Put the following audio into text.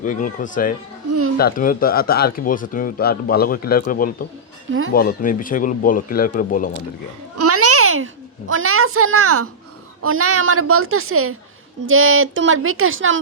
এগুলো খুঁজছে। তা তুমি আর কি বলছো? তুমি আর ভালো করে ক্লিয়ার করে বলো তো, বলো তুমি এই বিষয়গুলো বলো, ক্লিয়ার করে বলো আমাদেরকে। মানে ওনায় আছে না, ওনায় আমার বলতেছে যে তোমার বিকাশ নাম্বার।